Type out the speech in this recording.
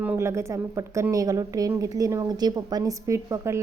मग लगेच आम्ही पटकन निघालो, ट्रेन घेतली आणि मग जे पप्पांनी स्पीड पकडला.